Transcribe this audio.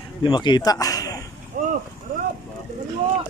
Hindi makita.